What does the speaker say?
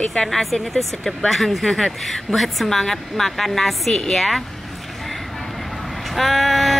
Ikan asin itu sedap banget buat semangat makan nasi ya.